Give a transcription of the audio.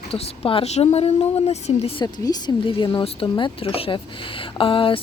То спаржа маринована 78,90, Метро Шеф.